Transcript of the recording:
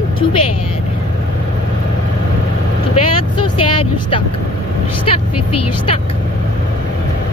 Too bad. Too bad, so sad, you're stuck. You're stuck, Fifi, you're stuck.